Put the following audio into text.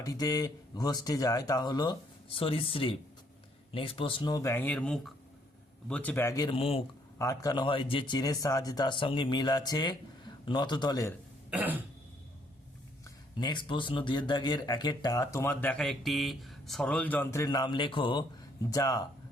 মাটিতে ঘষটে যায় তা হলো সরীসৃপ। নেক্সট প্রশ্ন, ব্যাঙের মুখ বলছে ব্যাগের মুখ আটকানো হয় যে চেনের সাহায্যে তার সঙ্গে মিল আছে নততলের। নেক্সট প্রশ্ন, দুইয়ের দাগের একেরটা, তোমার দেখা একটি সরল যন্ত্রের নাম লেখো যা